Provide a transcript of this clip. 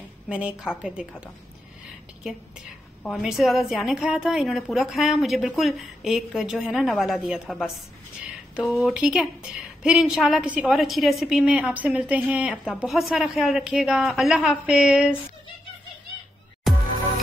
मैंने एक खा कर देखा था, ठीक है, और मेरे से ज़्यादा ज़िया ने खाया था, इन्होंने पूरा खाया, मुझे बिल्कुल एक जो है ना नवाला दिया था बस। तो ठीक है, फिर इंशाल्लाह किसी और अच्छी रेसिपी में आपसे मिलते हैं। अपना बहुत सारा ख्याल रखिएगा। अल्लाह हाफिज़।